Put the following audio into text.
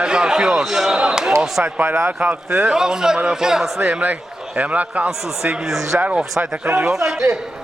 Kalkıyor. Offside bayrağı kalktı. 10 numara forması Emrah Kansız sevgili izleyiciler offside'e kalıyor.